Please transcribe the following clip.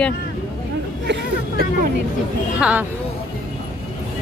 हाँ।